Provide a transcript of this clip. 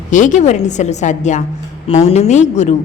ಹೇಗೆ ವರ್ಣಿಸಲು ಸಾಧ್ಯ? ಮೌನವೇ ಗುರು.